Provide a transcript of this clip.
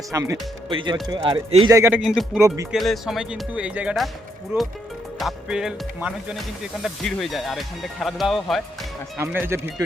সামনে ওই যে, আর এই জায়গাটা কিন্তু পুরো বিকেলের সময় কিন্তু এই জায়গাটা পুরো কাপেল মানুষজনে কিন্তু এখানটা ভিড় হয়ে যায়। আর এখানটা খেলাধুলাও হয়। আর সামনে এই যে।